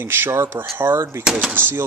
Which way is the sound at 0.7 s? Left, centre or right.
Right.